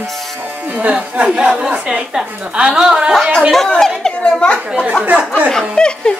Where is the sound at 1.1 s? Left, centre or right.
Centre.